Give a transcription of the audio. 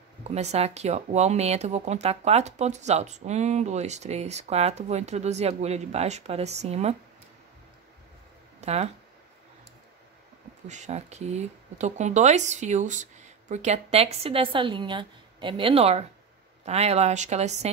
Vou começar aqui, ó, o aumento, eu vou contar 4 pontos altos. 1, 2, 3, 4, vou introduzir a agulha de baixo para cima, tá? Vou puxar aqui. Eu tô com 2 fios, porque a tex dessa linha é menor, tá? Ela acho que ela é